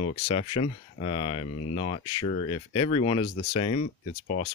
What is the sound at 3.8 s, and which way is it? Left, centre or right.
Speech, left.